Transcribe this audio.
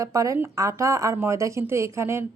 পারেন আটা আর ময়দা কিন্তু এখানে।